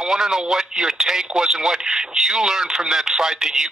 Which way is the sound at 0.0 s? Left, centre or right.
Centre.